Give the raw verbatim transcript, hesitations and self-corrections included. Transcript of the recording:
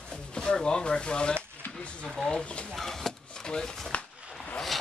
Very long rifle out of that. The cases will bulge, split.